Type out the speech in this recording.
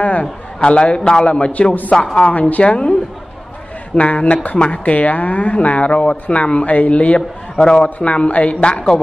ឥឡូវដល់មកជ្រុះសក់អស់អញ្ចឹងណា នឹកខ្មាស់គេណា រថ្នាំអីលៀប រថ្នាំអីដាក់ក៏។